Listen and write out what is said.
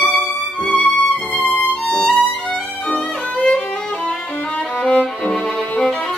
(no speech)